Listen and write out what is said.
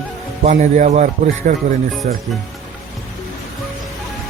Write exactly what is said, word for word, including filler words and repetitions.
পানি দিয়ে আবার পরিষ্কার করে নিচ্ছে আর কি।